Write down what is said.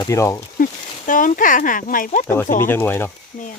พี่น้อง ตอนขาหักใหม่ว่า แต่ว่าสิมีจังหน่วยเนาะ แม่น